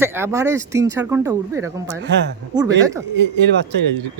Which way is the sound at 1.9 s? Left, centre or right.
Right.